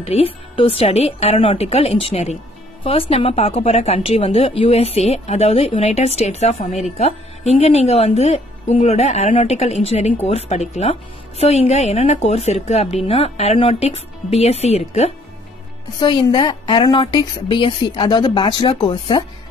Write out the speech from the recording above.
Countries to study aeronautical engineering. First நம்ம பார்க்க போற கண்ட்ரி வந்து யூஎஸ்ஏ, அதாவது United states of America. இங்க நீங்க வந்து உங்களோட aeronautical engineering course படிக்கலாம். ஸோ இங்க என்னென்ன கோர்ஸ் இருக்கு அப்படின்னா ஏரோநாட்டிக்ஸ் பிஎஸ்சி இருக்கு. ஸோ இந்த ஏரோநாட்டிக்ஸ் பிஎஸ்சி, அதாவது பேச்சுலர் கோர்ஸ்.